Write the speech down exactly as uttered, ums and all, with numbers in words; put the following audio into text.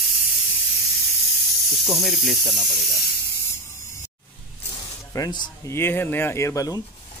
इसको हमें रिप्लेस करना पड़ेगा। फ्रेंड्स, ये है नया एयर बैलून।